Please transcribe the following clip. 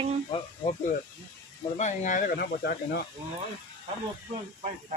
ว่าเปิด บ่ได้มาง่ายๆ แล้วก็เฮาบ่จักกันเนาะ โอ้ย ขับรถเมืองไป